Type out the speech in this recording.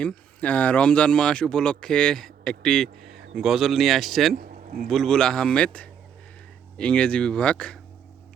রমজান মাস উপলক্ষে একটি গজল নিয়ে আসছেন বুলবুল আহমেদ, ইংরেজি বিভাগ।